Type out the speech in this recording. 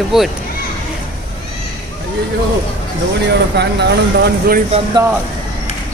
Report. ஐயோ, தோனியோட fan நானும் தான், தோனி ஃபேன் தான்.